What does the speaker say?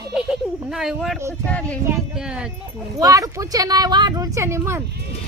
नाही, वाडकुचे आले मी त्या. वाडकुचे नाही, वाडूळच्याने म्हण.